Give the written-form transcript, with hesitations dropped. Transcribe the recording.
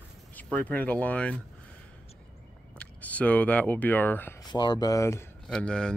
Spray painted a line. So that will be our flower bed, and then